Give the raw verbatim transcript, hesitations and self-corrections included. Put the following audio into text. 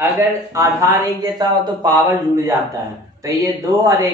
अगर आधार एक जैसा हो तो पावर जुड़ जाता है, तो ये दो और एक।